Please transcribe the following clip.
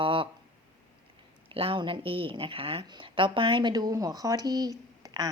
อก เล่านั่นเองนะคะ ต่อไปมาดูหัวข้อที่